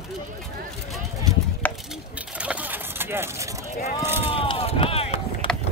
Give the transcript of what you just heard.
Yes.